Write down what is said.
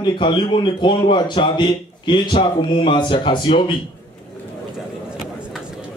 Nĩ kalivu nĩ kwondũ wa kyathĩ kĩĩ kya kũmumasya Kasyovi.